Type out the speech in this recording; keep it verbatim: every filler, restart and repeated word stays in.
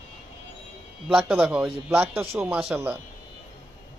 ব্ল্যাকটা দেখো, ওই যে ব্ল্যাকটা শো, মাশাল্লাহ।